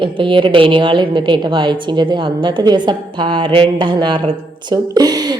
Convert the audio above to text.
ഇപ്പോൾ ഈ ഒരു ഡൈനിങ് ഹാളിൽ ഇരുന്നിട്ട് വായിച്ചിന്റെത്. അന്നത്തെ ദിവസം പറയണ്ട, നിറച്ചും.